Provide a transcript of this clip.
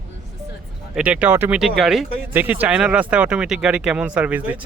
এটা একটা অটোমেটিক গাড়ি, দেখি চায়নার রাস্তায় অটোমেটিক গাড়ি কেমন সার্ভিস দিচ্ছে।